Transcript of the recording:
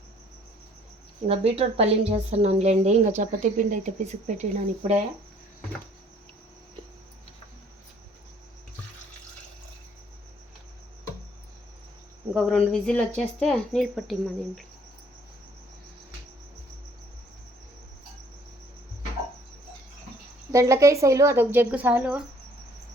ఇంకా బీట్రూట్ పల్లీం చేస్తున్నానులేండి. ఇంకా చపాతీ పిండి అయితే పిసుకు పెట్టినాను ఇప్పుడే. ఇంకొక 2 విజిల్ వచ్చేస్తే నీళ్ళు పట్టిమ్మ దీంట్లో. దాంట్లోకై శైలు అదొక జగ్గు చాలు.